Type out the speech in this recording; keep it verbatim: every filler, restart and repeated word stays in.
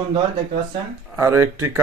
সুন্দর দেখতে পাচ্ছেন। আরো একটি।